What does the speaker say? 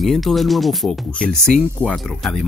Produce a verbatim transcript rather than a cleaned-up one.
Del nuevo Focus, el Sync cuatro. Además,